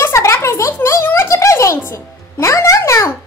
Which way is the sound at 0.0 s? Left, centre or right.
Left.